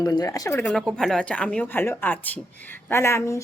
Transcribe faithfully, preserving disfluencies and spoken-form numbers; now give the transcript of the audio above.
বন্ধুরা, আশা করি তোমরা খুব ভালো আছো, আমিও ভালো আছি। তাহলে আমি।